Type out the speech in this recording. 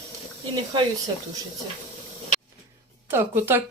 І нехай усе тушиться. Так, отак.